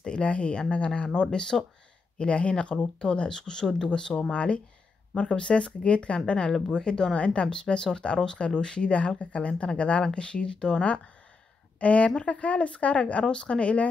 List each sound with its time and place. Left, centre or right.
0.0 s speech: left
4.3 s a woman's voice: left
5.3 s a woman's voice: left